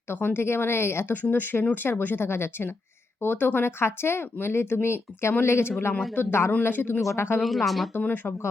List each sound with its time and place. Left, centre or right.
0.1 s speech: left
7.4 s speech: centre
7.9 s speech: left